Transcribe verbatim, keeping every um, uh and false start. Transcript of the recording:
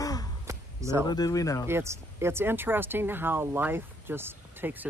Little did we know. It's, it's interesting how life just takes a